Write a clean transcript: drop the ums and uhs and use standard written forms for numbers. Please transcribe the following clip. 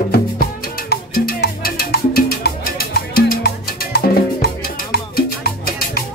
(no speech)